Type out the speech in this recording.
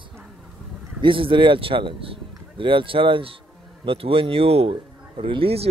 This is the real challenge. The real challenge, not when you release.